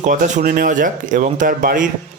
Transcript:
কথা শুনে নেওয়া যাক এবং তার বাড়ির।